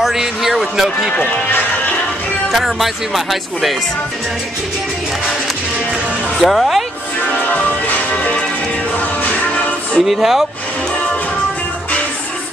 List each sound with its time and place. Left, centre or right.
0.0 s speech: centre
2.5 s speech: centre
6.4 s speech: centre
7.4 s music: left
10.0 s speech: centre